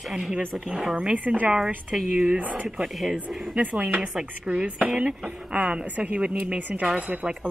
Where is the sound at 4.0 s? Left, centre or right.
Centre.